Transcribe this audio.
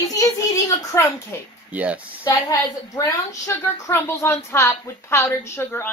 Daisy is eating a crumb cake. Yes. That has brown sugar crumbles on top with powdered sugar on.